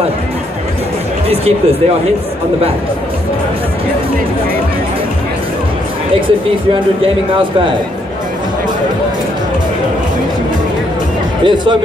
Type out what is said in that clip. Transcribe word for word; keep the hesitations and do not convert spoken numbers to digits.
Please keep this. There are hints on the back. X M P three hundred gaming mousepad. There's so many.